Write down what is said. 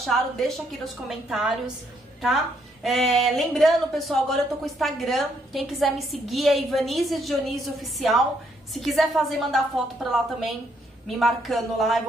Acharam? Deixa aqui nos comentários, tá? Lembrando, pessoal, agora eu tô com o Instagram. Quem quiser me seguir é Ivanise Dionísio Oficial. Se quiser fazer, mandar foto pra lá também, me marcando lá. Eu vou